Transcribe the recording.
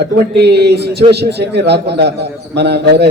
అటువంటి సిచ్యువేషన్స్ ఏమీ రాకుండా మన గౌరవ.